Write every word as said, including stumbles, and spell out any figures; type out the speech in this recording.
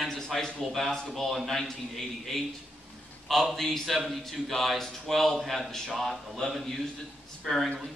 Kansas high school basketball in nineteen eighty-eight. Of the seventy-two guys, twelve had the shot, eleven used it sparingly.